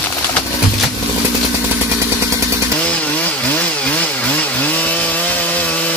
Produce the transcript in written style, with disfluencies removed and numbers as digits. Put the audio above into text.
(no speech)